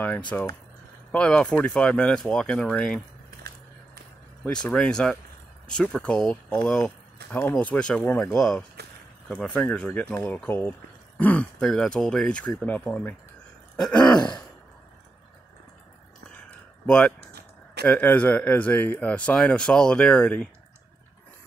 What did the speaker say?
So probably about 45 minutes walk in the rain. At least the rain's not super cold, although I almost wish I wore my gloves because my fingers are getting a little cold. Maybe that's old age creeping up on me. But as a sign of solidarity,